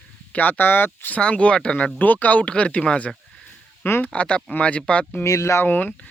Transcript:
की आता सांगू वाटेना, डोकं आऊट करते माझं. आता माझी पात मी लावून.